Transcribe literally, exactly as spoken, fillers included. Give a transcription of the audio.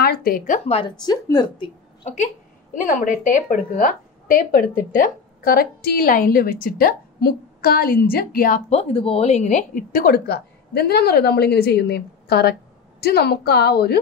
താഴത്തേക്ക് വരച്ച് നിർത്തി. ഓക്കെ, ഇനി നമ്മുടെ ടേപ്പ് എടുക്കുക. ടേപ്പ് എടുത്തിട്ട് കറക്റ്റ് ഈ ലൈനിൽ വെച്ചിട്ട് മുക്കാലിഞ്ച് ഗ്യാപ്പ് ഇതുപോലെ ഇങ്ങനെ ഇട്ട് കൊടുക്കുക. ഇതെന്തിനാന്ന് പറയുക നമ്മളിങ്ങനെ ചെയ്യുന്നേ? കറക്റ്റ് നമുക്ക് ആ ഒരു